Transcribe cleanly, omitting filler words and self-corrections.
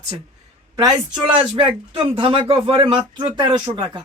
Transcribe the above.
Price চলে আসবে একদম ধামাকা অফারে মাত্র 1300 টাকা।